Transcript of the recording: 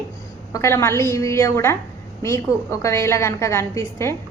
ఒకవేళ మళ్ళీ ఈ వీడియో కూడా మీకు ఒకవేళ కనుక కనిపిస్తే.